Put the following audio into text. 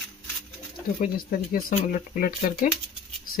तो कुछ इस तरीके से हम उलट पुलट करके।